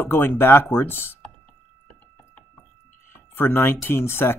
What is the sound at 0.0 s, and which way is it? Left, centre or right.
Speech, left.